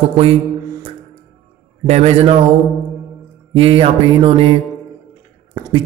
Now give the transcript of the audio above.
को कोई डैमेज ना हो। ये यहाँ पे इन्होंने।